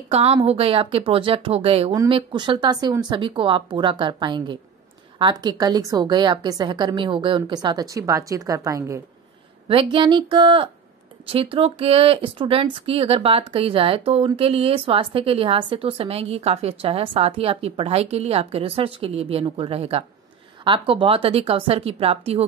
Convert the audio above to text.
काम हो गए, आपके प्रोजेक्ट हो गए, उनमें कुशलता से उन सभी को आप पूरा कर पाएंगे। आपके कलीग्स हो गए, आपके सहकर्मी हो गए, उनके साथ अच्छी बातचीत कर पाएंगे। वैज्ञानिक क्षेत्रों के स्टूडेंट्स की अगर बात कही जाए तो उनके लिए स्वास्थ्य के लिहाज से तो समय ही काफ़ी अच्छा है, साथ ही आपकी पढ़ाई के लिए, आपके रिसर्च के लिए भी अनुकूल रहेगा। आपको बहुत अधिक अवसर की प्राप्ति होगी।